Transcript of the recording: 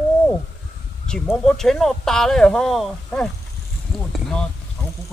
Chỉ mong bố chế nó ta đấy hả? Ô, chỉ nó.